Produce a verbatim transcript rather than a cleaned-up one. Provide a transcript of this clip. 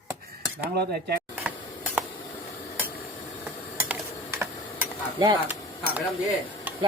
ล้างรถไอ้แจ็ค และ ขาไปน้ำดี